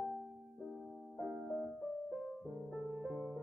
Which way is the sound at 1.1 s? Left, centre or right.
Centre.